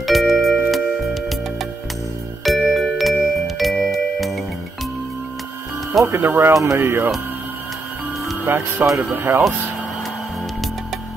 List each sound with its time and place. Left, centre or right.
0.0 s music: centre
2.4 s music: centre
6.0 s speech: right
6.5 s speech: right
8.5 s speech: right